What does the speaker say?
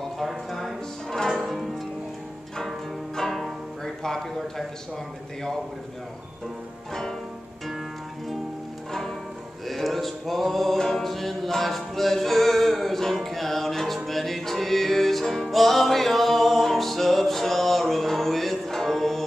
Hard Times. Very popular type of song that they all would have known. Let us pause in life's pleasures and count its many tears, while we all sub sorrow with.